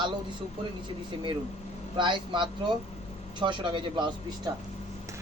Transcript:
কালো দিছে উপরে, নিচে দিছে মেরুন। প্রাইস মাত্র 600 টাকা। এই যে ব্লাউজ পিসটা।